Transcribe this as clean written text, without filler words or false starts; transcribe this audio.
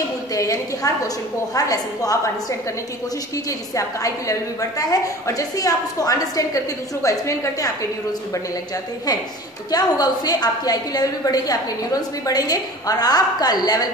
भूलते हैं, यानी कि हर क्वेश्चन को, हर लेसन को आप अंडरस्टैंड करने की कोशिश कीजिए, जिससे आपका आईक्यू लेवल भी बढ़ता है और जैसे ही आप उसको अंडरस्टैंड करके दूसरों को एक्सप्लेन करते हैं आपके न्यूरॉन्स भी बढ़ने लग जाते हैं। तो क्या होगा उससे आपकी आईक्यू लेवल भी बढ़ेगी, आपके न्यूरॉन्स भी बढ़ेंगे और आपका लेवल।